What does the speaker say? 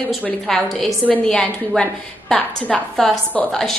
It was really cloudy, so in the end we went back to that first spot that I showed.